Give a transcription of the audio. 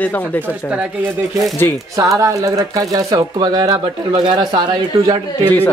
देता हूँ, देख सकते हैं इस तरह के। ये देखिए जी सारा लग रखा है, जैसे हुक वगैरह, बटन वगैरह, सारा A to Z।